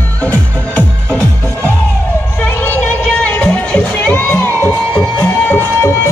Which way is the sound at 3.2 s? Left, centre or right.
Left.